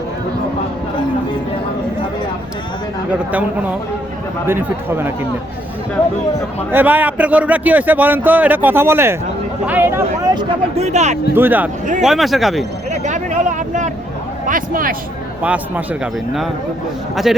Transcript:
গরুটা তেমন কোনো বেনিফিট হবে না কিনলে। এ ভাই, আপনার গরুটা কি হয়েছে বলেন তো? এটা কথা বলে? ভাই, এটা বয়স কেবল দুই দাঁত। দুই দাঁত। কয় মাসের গাভীন? এটা গাভীর হলো আপনার 5 মাস। 5 মাসের গাভীন না? আচ্ছা।